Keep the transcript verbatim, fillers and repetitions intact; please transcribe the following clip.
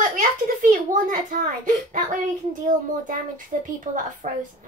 We have to defeat one at a time. That way we can deal more damage to the people that are frozen.